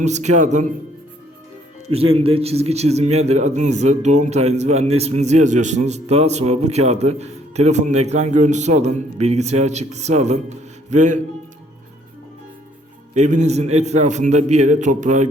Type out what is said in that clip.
Kağıdın üzerinde çizgi çizim yerlere adınızı, doğum tarihinizi ve anne isminizi yazıyorsunuz. Daha sonra bu kağıdı telefonun ekran görüntüsü alın, bilgisayar çıktısı alın ve evinizin etrafında bir yere toprağa